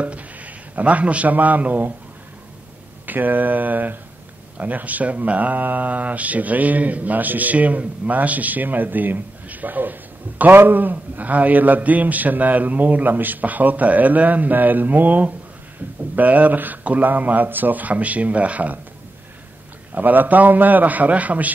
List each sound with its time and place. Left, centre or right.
0.0 s a man's voice: right
3.1 s speech: right
19.9 s speech: right